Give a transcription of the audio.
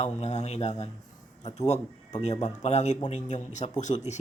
Nangangailangan at huwag pagyabang. Palagi po ninyong isapuso't.